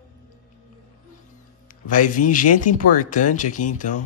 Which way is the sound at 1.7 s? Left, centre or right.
Left.